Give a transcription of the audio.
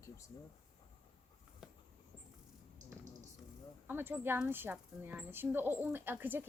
Hepsine. Ondan sonra Ama çok yanlış yaptın yani. Şimdi o un akacak.